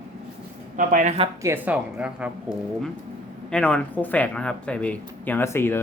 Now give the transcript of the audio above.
ต่อไปนะครับ เกรด2นะครับผม แน่นอนคู่แฝดนะครับ ใส่ไปอย่างละ4เลย